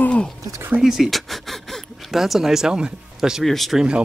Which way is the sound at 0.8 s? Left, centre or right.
Centre.